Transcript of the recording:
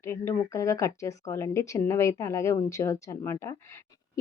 రెండు ముక్కలుగా కట్ చేసుకోవాలండి. చిన్నవైతే అలాగే ఉంచేయచ్చు అనమాట.